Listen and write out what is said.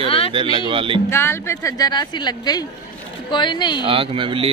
और इधर लगवा ली, गाल पे जरा सी लग गई, तो कोई नहीं। आंख में भी।